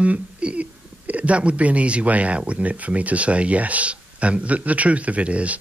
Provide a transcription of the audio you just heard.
That would be an easy way out, wouldn't it, for me to say yes? The truth of it is,